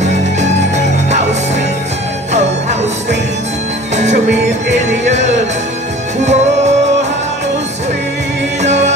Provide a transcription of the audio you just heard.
How sweet, oh how sweet to be an idiot. Whoa, how sweet, oh.